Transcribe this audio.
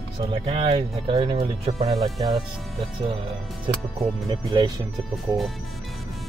So like I didn't really trip on it. Like, yeah, that's a typical manipulation, typical.